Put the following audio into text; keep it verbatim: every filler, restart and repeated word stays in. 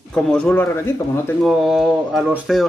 Como os vuelvo a repetir, como no tengo a los C E Os.